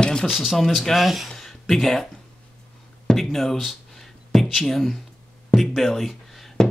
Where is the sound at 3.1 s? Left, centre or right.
Centre.